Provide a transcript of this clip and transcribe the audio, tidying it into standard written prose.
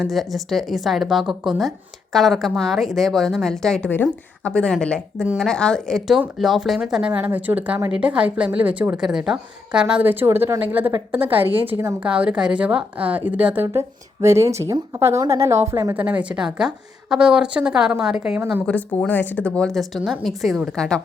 Just ഈ side ഭാഗമൊക്കെ ഒന്ന് കളറൊക്കെ മാറി ഇതേപോലെ ഒന്ന് മെൽറ്റായിട്ട് വരും. അപ്പോൾ ഇത് കണ്ടില്ലേ, ഇതിങ്ങനെ ആ ഏറ്റവും ലോ ഫ്ലെയിമിൽ തന്നെ വേണം വെച്ച് കൊടുക്കാൻ വേണ്ടിയിട്ട്. ഹൈ ഫ്ലെയിമിൽ വെച്ച് കൊടുക്കരുത് കേട്ടോ. കാരണം അത് വെച്ച് കൊടുത്തിട്ടുണ്ടെങ്കിൽ അത് പെട്ടെന്ന് കരിയുകയും ചെയ്യും. നമുക്ക് ആ ഒരു കരിചവ ഇതിനകത്തോട്ട് വരികയും ചെയ്യും. അപ്പോൾ അതുകൊണ്ട് തന്നെ ലോ ഫ്ലെയിമിൽ തന്നെ വെച്ചിട്ടാക്കുക. അപ്പോൾ അത് കുറച്ചൊന്ന് കളർ മാറി കഴിയുമ്പോൾ നമുക്കൊരു സ്പൂൺ വെച്ചിട്ട് ഇതുപോലെ ജസ്റ്റ് ഒന്ന് മിക്സ് ചെയ്ത് കൊടുക്കാം കേട്ടോ.